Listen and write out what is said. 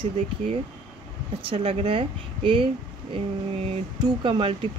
देखिए अच्छा लग रहा है। ये 2 का मल्टीपल।